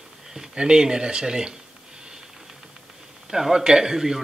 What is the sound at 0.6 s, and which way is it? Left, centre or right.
Speech, centre.